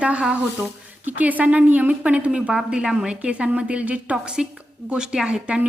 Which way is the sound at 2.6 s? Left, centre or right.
Centre.